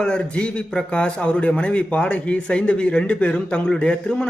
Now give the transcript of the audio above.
GV Prakash அவருடைய மனைவி பாடகி சைந்தவி ரெண்டு பேரும் தங்களுடைய திருமண